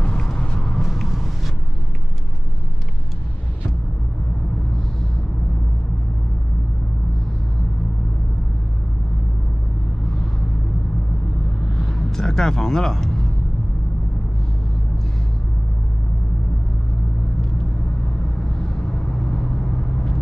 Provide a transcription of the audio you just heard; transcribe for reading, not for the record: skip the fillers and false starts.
在盖房子了。